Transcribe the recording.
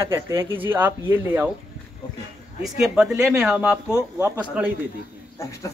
कहते हैं कि जी आप ये ले आओ, इसके बदले में हम आपको वापस कड़ी दे देंगे।